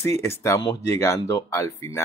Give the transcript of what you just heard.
Sí, estamos llegando al final.